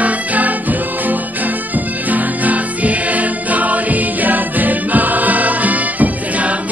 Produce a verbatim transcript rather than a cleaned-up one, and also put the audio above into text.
Gaviotas que van naciendo a orillas del mar. Se